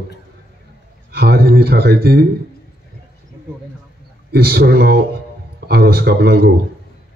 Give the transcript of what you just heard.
हारिनि थाखायदि इसोरनाव आर'ज गाबनांगौ।